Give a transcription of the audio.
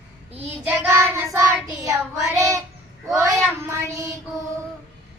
ఈ జగాన సాటి ఎవ్వరే ఓయమ్మ నీకు.